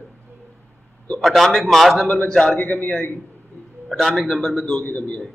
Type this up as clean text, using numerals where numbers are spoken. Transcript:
तो atomic mass number में 4 की कमी आएगी, एटॉमिक नंबर में 2 की कमी आएगी।